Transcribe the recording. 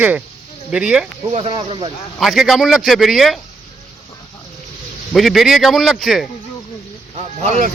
বেরিয়ে আজকে কেমন লাগছে বেরিয়ে? বলছি বেরিয়ে কেমন লাগছে? ভালো।